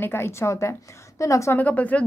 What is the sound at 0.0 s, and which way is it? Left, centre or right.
A woman's voice, left.